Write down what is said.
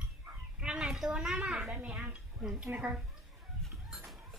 Cái này chua lắm à. Để ba mẹ ăn. Ừ, ăn đi con.